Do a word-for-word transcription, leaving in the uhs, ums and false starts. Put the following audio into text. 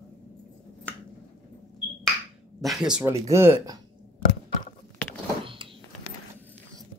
That is really good.